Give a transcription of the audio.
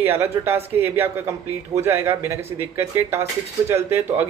ये वाला जो टास्क है ये भी आपका कंप्लीट हो जाएगा बिना किसी दिक्कत के। टास्क 6 पे चलते हैं तो।